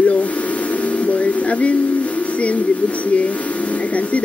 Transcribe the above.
Law, but having seen the books here, I can see.